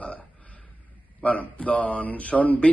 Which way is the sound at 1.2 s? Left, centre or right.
Left.